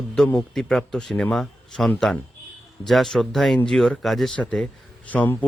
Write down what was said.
সদ্য মুক্তিপ্রাপ্ত সিনেমা সন্তান, যা শ্রদ্ধা এনজিওর কাজের সাথে সম্পূর্ণ।